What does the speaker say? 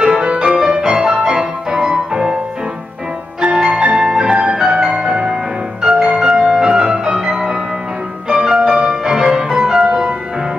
(no speech)